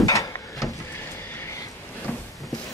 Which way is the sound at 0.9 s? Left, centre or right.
Left.